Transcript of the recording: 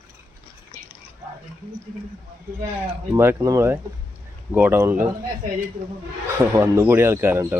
ഇവന്മാരൊക്കെ നമ്മളെ ഗോഡൗണിൽ വന്നുകൂടിയ ആൾക്കാരുണ്ട്.